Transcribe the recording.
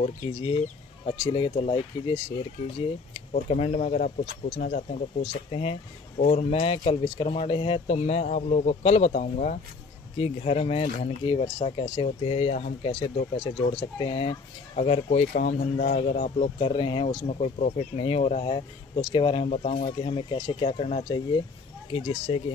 और कीजिए, अच्छी लगे तो लाइक कीजिए, शेयर कीजिए और कमेंट में अगर आप कुछ पूछना चाहते हैं तो पूछ सकते हैं। और मैं कल विश्वकर्मा डे है तो मैं आप लोगों को कल बताऊंगा कि घर में धन की वर्षा कैसे होती है या हम कैसे दो पैसे जोड़ सकते हैं। अगर कोई काम धंधा अगर आप लोग कर रहे हैं उसमें कोई प्रॉफिट नहीं हो रहा है तो उसके बारे में बताऊंगा कि हमें कैसे क्या करना चाहिए कि जिससे कि।